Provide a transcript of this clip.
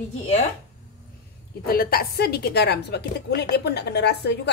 Biji ya. Kita letak sedikit garam sebab kita kulit dia pun nak kena rasa juga.